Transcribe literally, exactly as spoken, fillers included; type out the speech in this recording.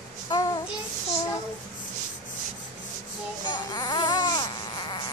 Okay, so.